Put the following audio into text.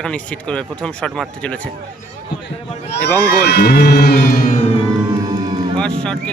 নিশ্চিত করবে। প্রথম শট মারতে চলেছে এবং গোল। First shot.